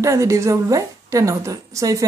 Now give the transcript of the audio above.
అది divisible by 10 అవుతుంది. So if.